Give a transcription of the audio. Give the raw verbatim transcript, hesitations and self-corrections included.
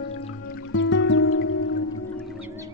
(no speech)